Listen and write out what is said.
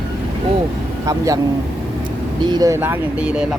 โอ้ทำอย่าง ดีเลยล้างอย่างดีเลยลำ